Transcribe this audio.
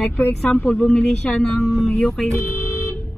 Like for example, bumili siya ng UK.